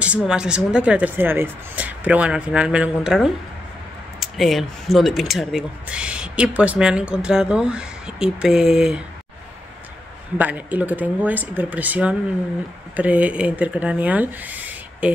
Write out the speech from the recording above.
Muchísimo más la segunda que la tercera vez. Pero bueno, al final me lo encontraron. Donde pinchar, digo. Y pues me han encontrado Vale, y lo que tengo es hiperpresión intracraneal.